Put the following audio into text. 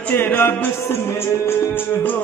तेरा बिस्मिल।